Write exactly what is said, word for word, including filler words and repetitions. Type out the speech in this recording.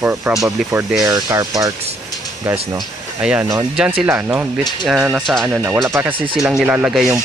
For probably for their car parks, guys, no. Ayan, no. Diyan sila, no. Uh, nasa ano na. Wala pa kasi silang nilalagay yung